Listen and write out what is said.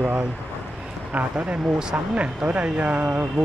Rồi tới đây mua sắm nè, tới đây vui.